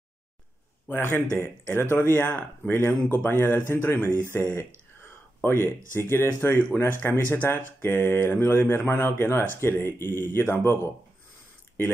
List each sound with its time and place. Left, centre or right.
0.8 s speech: left
5.4 s speech: left